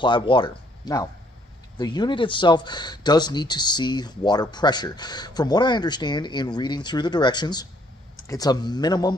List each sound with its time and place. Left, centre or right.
0.0 s speech: centre